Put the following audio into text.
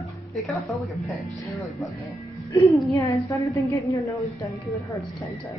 It kind of felt like a pinch. It didn't really bug me. Yeah, it's better than getting your nose done because it hurts 10 times.